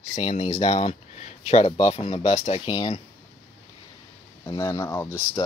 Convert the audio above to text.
Sand these down, try to buff them the best I can, and then I'll just